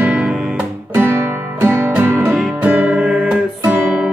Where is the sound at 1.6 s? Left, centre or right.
Right.